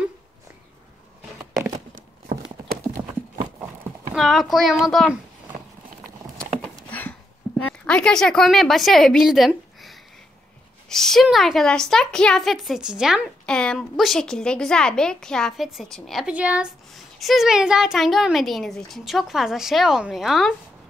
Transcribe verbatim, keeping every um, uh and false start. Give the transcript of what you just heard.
Aa, koyamadım. Arkadaşlar, koymaya başarabildim. Şimdi arkadaşlar, kıyafet seçeceğim. Ee, bu şekilde güzel bir kıyafet seçimi yapacağız. Siz beni zaten görmediğiniz için çok fazla şey olmuyor.